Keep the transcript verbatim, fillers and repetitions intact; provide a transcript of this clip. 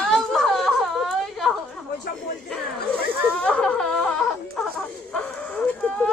ওইসব বলতে না।